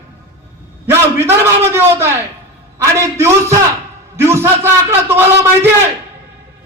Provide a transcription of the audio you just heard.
या विदर्भामध्ये होत आहे. आणि दिवसाचा आकडा तुम्हाला माहिती आहे.